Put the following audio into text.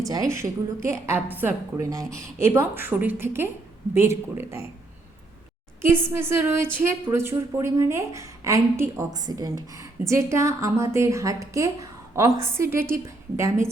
যায় সেগুলোকে অ্যাবজর্ব করে নেয় এবং শরীর থেকে বের করে দেয়। কিশমিশে রয়েছে প্রচুর পরিমাণে অ্যান্টিঅক্সিডেন্ট, যেটা আমাদের হার্টকে অক্সিডেটিভ ড্যামেজ।